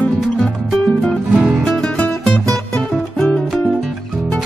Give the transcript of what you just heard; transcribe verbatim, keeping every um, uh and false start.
(no speech)